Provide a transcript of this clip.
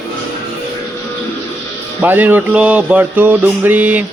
બાજરીનો રોટલો, ભરથું, ડુંગળી.